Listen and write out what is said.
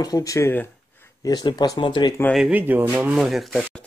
Случае, если посмотреть мои видео, на многих так.